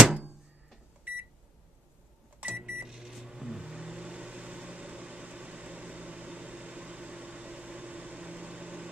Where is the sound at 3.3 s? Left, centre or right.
Centre.